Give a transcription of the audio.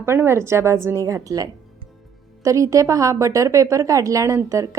आपण वरच्या बाजूने घातलाय. तर इथे पहा, बटर पेपर काढल्यानंतर.